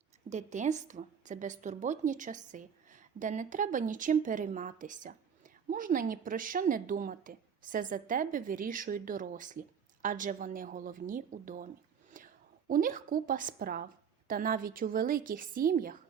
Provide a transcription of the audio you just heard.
Дитинство – це безтурботні часи, де не треба нічим перейматися. Можна ні про що не думати, все за тебе вирішують дорослі, адже вони головні у домі. У них купа справ, та навіть у великих сім'ях.